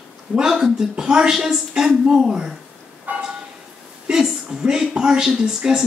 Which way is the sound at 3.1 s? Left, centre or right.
Right.